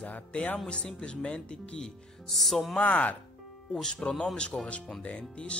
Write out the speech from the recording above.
Tenhamos simplesmente que somar os pronomes correspondentes.